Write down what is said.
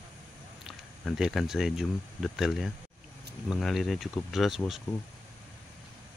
Nanti akan saya zoom detailnya. Mengalirnya cukup deras bosku.